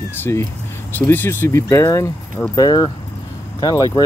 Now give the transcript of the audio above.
You can see. So these used to be barren or bare, kind of like right.